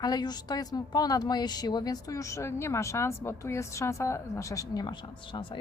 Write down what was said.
Ale już to jest ponad moje siły, więc tu już nie ma szans, bo tu jest szansa, znaczy nie ma szans, szansa.